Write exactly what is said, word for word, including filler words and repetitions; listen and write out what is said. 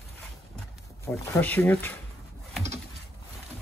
By crushing it.